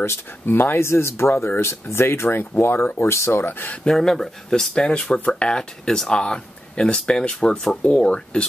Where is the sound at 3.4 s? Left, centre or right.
Left.